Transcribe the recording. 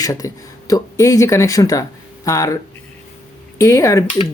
সাথে। তো এই যে কানেকশনটা, আর এ আর